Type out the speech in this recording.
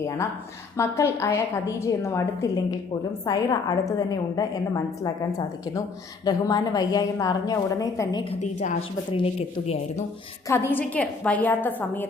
മക്കൾ ആയ ഖദീജയൊന്നും അടുത്തില്ലെങ്കിൽ പോലും സൈറ അടുത്ത് തന്നെ ഉണ്ട് എന്ന് മനസ്സിലാക്കാൻ സാധിക്കുന്നു. റഹ്മാന് വയ്യ എന്ന് അറിഞ്ഞ ഉടനെ തന്നെ ഖദീജ ആശുപത്രിയിലേക്ക് എത്തുകയായിരുന്നു. ഖദീജയ്ക്ക് വയ്യാത്ത സമയത്ത്.